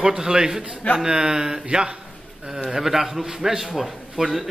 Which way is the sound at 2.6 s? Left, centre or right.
Centre.